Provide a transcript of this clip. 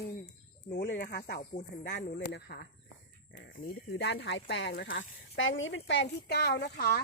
นู้นเลยนะคะ เสาปูนทางด้านนู้นเลยนะคะ อันนี้คือด้านท้ายแปลงนะคะ แปลงนี้เป็นแปลงที่ 9 นะคะ